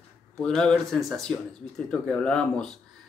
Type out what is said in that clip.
Podrá haber sensaciones, ¿viste? Esto que hablábamos.